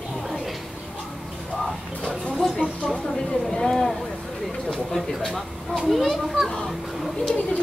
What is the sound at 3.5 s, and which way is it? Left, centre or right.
Speech, centre.